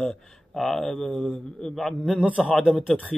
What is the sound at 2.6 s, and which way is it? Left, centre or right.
Speech, centre.